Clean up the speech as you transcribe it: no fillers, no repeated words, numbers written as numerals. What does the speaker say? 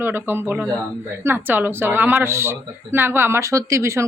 ওরকম বলো না। না চলো চলো, আমার না গো, আমার সত্যি ভীষণ।